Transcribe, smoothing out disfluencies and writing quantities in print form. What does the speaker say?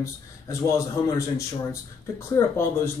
As well as the homeowner's insurance, to clear up all those.